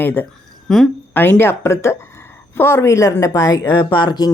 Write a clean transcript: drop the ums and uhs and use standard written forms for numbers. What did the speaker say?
ഇത്. അതിന്റെ അപ്പുറത്ത് 4 വീലറിന്റെ പാർക്കിംഗ്.